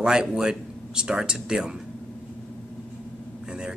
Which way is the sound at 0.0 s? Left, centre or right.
Centre.